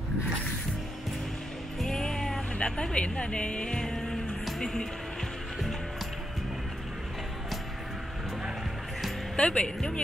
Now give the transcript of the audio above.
Yeah, mình đã tới biển rồi nè. Tới biển giống như.